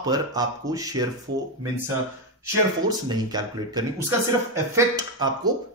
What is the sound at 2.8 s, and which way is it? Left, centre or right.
Speech, centre.